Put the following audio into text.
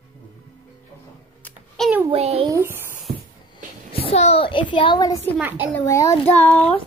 Anyways, so if y'all want to see my LOL doll,